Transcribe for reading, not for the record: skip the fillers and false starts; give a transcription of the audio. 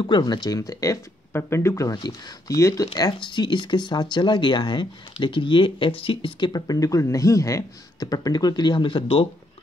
होना चाहिए, मतलब एफ परपेंडिकुलर होना चाहिए। तो ये तो FC इसके साथ चला गया है, लेकिन ये FC इसके परपेंडिकुलर नहीं है। तो परपेंडिकुलर के लिए हम लिखा दो।